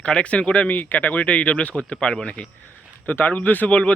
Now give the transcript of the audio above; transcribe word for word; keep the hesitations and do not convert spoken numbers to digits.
Correction করে আমি ক্যাটাগরিটা EWS করতে পারবো নাকি? তো তার উদ্দেশ্যে বলবো।